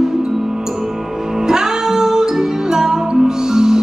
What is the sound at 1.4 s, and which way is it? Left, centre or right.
Music, right.